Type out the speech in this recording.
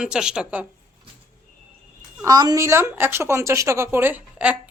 50 টাকা। আম নিলাম 150 টাকা করে এক।